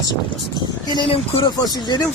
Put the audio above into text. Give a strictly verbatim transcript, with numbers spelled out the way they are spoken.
Gelelim kuru fasulyenin.